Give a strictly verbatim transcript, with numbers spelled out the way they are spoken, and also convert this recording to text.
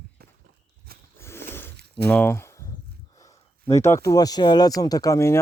No. No i tak tu właśnie lecą te kamienia.